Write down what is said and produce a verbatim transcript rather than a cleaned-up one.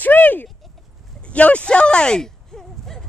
Tree! Yo, silly!